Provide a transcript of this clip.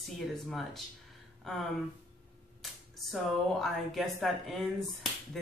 See it as much. So I guess that ends.